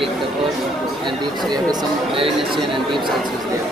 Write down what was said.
Pepper and dips. We have some marination and dips also is there.